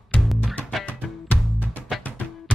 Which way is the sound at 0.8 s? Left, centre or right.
Left.